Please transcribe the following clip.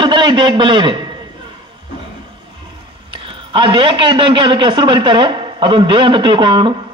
ಈ ದೇಹಕ್ಕೆ ಬೆಲೆ ಇದೆ. ಆ ದೇಹಕ್ಕೆ ಇದ್ದಂಗೆ ಅದಕ್ಕೆ ಹೆಸರು ಬರೀತಾರೆ, ಅದೊಂದು ದೇಹ ಅಂತ ತಿಳ್ಕೊಳ್ಳೋಣ.